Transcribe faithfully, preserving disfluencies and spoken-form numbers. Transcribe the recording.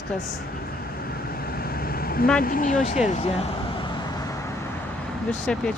Rozkaz magii miłosierdzia. Wyszczepiać.